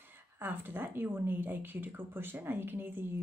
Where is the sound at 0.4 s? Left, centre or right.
Right.